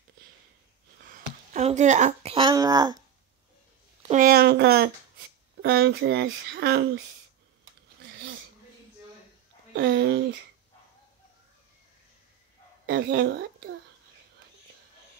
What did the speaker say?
I'm doing a camera. And I'm going to this house. And okay, what the?